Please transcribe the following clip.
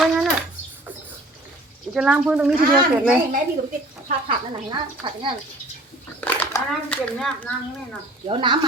ไว้งั้นน่ะ เดี๋ยวจะล้างพื้นตรงนี้ทีเดียวเสร็จเลย เห็นไหมพี่หลุมติดขัดนั่นน่ะเห็นไหมขัดอย่างนั้น น้ำเก็บน้ำให้แม่หน่อย เดี๋ยวน้ำ